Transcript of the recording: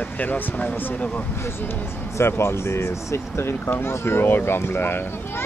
Peder som er og sitter og Se på alle de sikter inn kameraet 20 år gamle.